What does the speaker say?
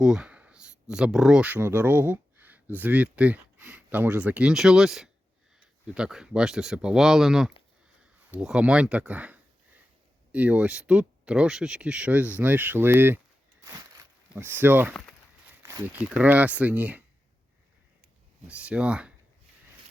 Заброшену дорогу звідти. Там уже закінчилось. І так, бачите, все повалено. Глухомань така. І ось тут трошечки щось знайшли. Ось, які красені. Ось.